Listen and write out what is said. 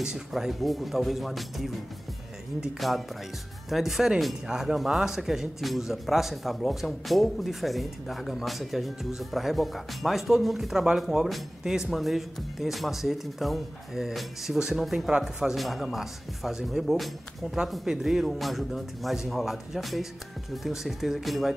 Específico para reboco, talvez um aditivo indicado para isso. Então é diferente, a argamassa que a gente usa para assentar blocos é um pouco diferente da argamassa que a gente usa para rebocar. Mas todo mundo que trabalha com obra tem esse manejo, tem esse macete, então se você não tem prática fazendo argamassa e fazendo reboco, contrata um pedreiro ou um ajudante mais enrolado que já fez, que eu tenho certeza que ele vai